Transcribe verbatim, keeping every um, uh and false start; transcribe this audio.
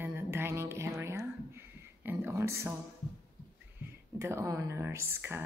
dining area, and also the owner's car.